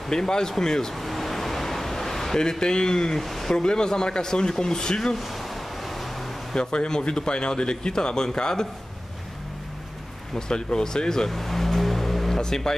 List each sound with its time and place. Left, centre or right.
0.1 s speech: centre
0.9 s a sound: centre
2.6 s speech: centre
3.2 s speech: centre
3.5 s speech: centre
5.1 s a sound: centre
6.5 s speech: left
10.3 s vehicle: centre
12.4 s speech: centre